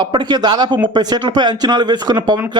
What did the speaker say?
అప్పటికే దాదాపు 30 సీట్లపై అంచనాలు వేసుకున్న పవన్.